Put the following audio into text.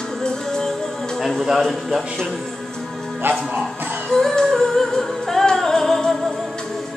And without introduction, that's Mom.